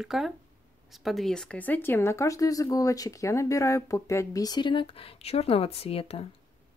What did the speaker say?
С подвеской. Затем на каждую из иголочек я набираю по 5 бисеринок черного цвета.